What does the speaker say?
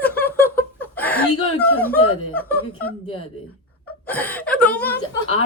이걸 견뎌야 돼. 이걸 견뎌야 돼. 너무 진짜.